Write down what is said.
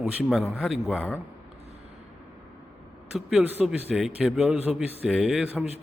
50만원 할인과 특별 소비세, 개별 소비세 30%